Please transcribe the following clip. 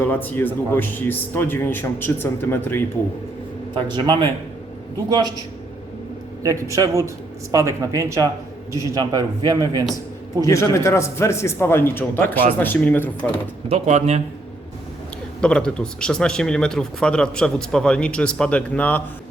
Izolacji jest długości 193 cm i pół. Także mamy długość, jak i przewód, spadek napięcia 10 amperów wiemy, więc później Bierzemy teraz wersję spawalniczą, tak? Dokładnie. 16 mm kwadrat. Dokładnie. Dobra, Tytus, 16 mm kwadrat, przewód spawalniczy, spadek na